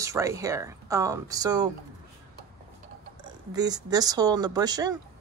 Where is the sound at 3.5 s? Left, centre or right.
Centre.